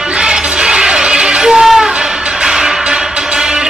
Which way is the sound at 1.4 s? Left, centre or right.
Right.